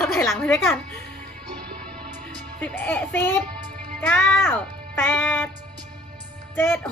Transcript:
ถอยหลังไปด้วยกัน11 10 9 8 7